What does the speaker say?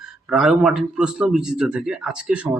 রায় Martin প্রশ্ন বিচিত্রা থেকে আজকে সমাধান।